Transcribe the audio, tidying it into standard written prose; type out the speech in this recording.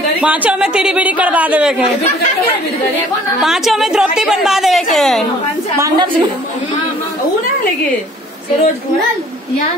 पांचों में तिरी बिरी करवा देवे के, पांचों में द्रौपदी बनवा देवे के पांडव। ना लगे।